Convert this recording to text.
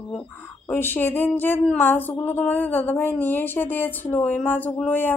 ওই সেদিন যে মাছগুলো তোমাদের দাদাভাই নিয়ে এসে দিয়েছিলো, ওই মাছগুলোই।